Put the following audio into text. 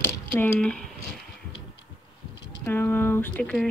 Then Railroad stickers.